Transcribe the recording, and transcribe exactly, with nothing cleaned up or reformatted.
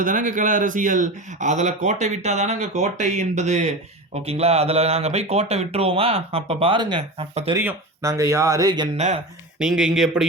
தானங்க கள அரசியல். அதுல கோட்டை விட்டா தானங்க கோட்டை என்பது. ஓகேங்களா? அதுல நாங்க போய் கோட்டை விட்டுருவோமா? அப்ப பாருங்க, அப்ப தெரியும் நாங்க யாரு என்ன, நீங்க இங்க எப்படி.